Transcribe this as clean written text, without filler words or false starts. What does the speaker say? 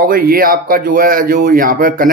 ये आपका जो है जो यहाँ पे कनेक्ट।